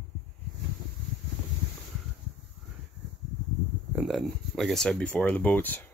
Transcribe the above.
And then, like I said before, the boats.